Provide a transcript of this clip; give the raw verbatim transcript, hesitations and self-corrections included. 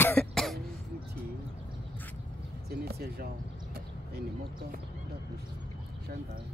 Chỉ xin đi xe rau em niệm mất có đó cũng sáng tạo.